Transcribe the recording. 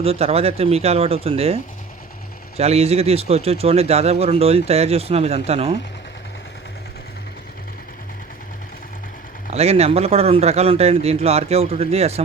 తర్వాత అయితే మీకే అలవాటు అవుతుంది. చాలా ఈజీగా తీసుకోవచ్చు. చూడండి, దాదాపుగా 2 రోజులు తయారు చేస్తున్నాం ఇదంతాను. అలాగే నెంబర్లు కూడా 2 రకాలు ఉంటాయండి దీంట్లో. ఆర్కే ఒకటి ఉంటుంది, ఎస్ఎం.